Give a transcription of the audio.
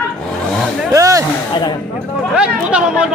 Hey!